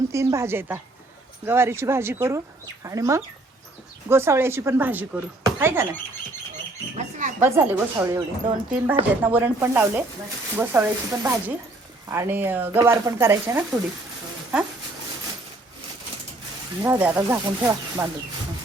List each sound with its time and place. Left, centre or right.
0.1 s speech: centre
6.9 s speech: right
7.4 s speech: centre
16.8 s speech: centre